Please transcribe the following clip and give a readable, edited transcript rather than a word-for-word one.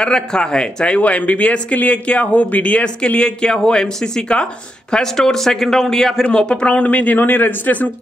रखा है, चाहे वो एमबीबीएस के लिए किया हो, बीडीएस के लिए किया हो, एमसीसी का फर्स्ट और सेकंड राउंड या फिर mop up round में जिन्होंने रजिस्ट्रेशन।